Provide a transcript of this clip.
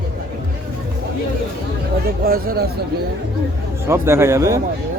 কত পয়সা রাস্তা? সব দেখা যাবে।